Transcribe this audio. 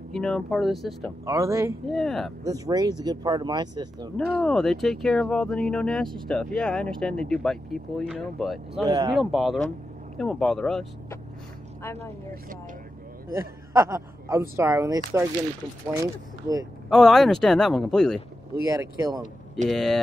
You know, part of the system. Are they? Yeah. This Ray's a good part of my system. No, they take care of all the, you know, nasty stuff. Yeah, I understand they do bite people, you know, but as long as we don't bother them, they won't bother us. I'm on your side. I'm sorry, when they start getting complaints, but... Oh, I understand that one completely. We gotta kill them. Yeah.